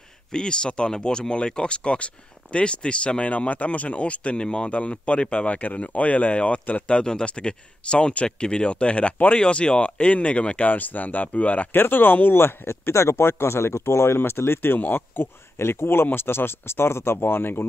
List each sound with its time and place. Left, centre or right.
0.3 s speech: centre
11.7 s speech: left